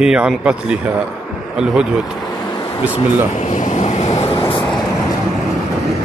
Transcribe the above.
عن قتلها الهدهد. بسم الله.